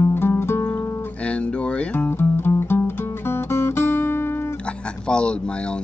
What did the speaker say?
Andoria. I followed my own